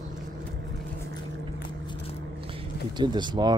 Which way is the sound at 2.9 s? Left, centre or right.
Centre.